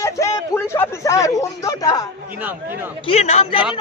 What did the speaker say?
Police officer হুমদোটা। কি নাম? কি নাম? কি নাম জানি।